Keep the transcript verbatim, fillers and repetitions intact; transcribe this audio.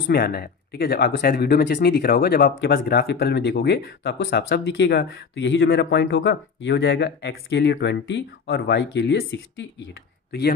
उसमें आना है, ठीक है। जब आपको शायद वीडियो में अच्छे से नहीं दिख रहा होगा, जब आपके पास ग्राफ पेपर में देखोगे तो आपको साफ साफ दिखेगा। तो यही जो मेरा पॉइंट होगा ये हो जाएगा एक्स के लिए ट्वेंटी और वाई के लिए सिक्सटी एट। तो ये।